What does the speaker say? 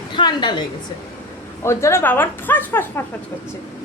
ঠান্ডা লেগেছে, ওর জন্য বাবার ফাঁস ফাঁস ফাঁস ফাঁস করছে।